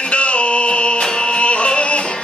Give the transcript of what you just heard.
Door.